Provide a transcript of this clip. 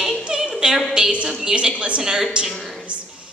Their base of music listeners.